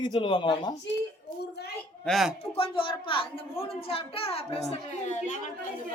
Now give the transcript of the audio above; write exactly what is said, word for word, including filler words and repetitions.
சொல்லுவாங்களாமா? பச்சி, ஊறுகாய், ஆ. உப்பு கொஞ்சம் உரப்பா, இந்த மூணும் சாப்பிட்டா ப்ரெஷர் லெவல்.